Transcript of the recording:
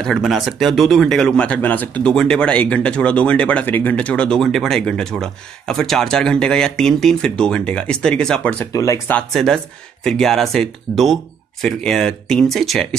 Method बना सकते हो, 2-2 घंटे का लोग मेथड बना सकते हो। 2 घंटे पढ़ा, 1 घंटा छोड़ा, 2 घंटे पढ़ा, फिर 1 घंटा छोड़ा, 2 घंटे पढ़ा, 1 घंटा छोड़ा, या फिर 4-4 घंटे का, या 3-3 फिर 2 घंटे का। इस तरीके से आप पढ़ सकते हो। लाइक 7 से 10, फिर 11 से 2, फिर 3 से 6।